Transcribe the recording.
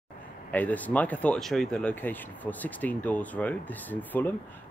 Hey, this is Mike. I thought I'd show you the location for 16 Dawes Road. This is in Fulham.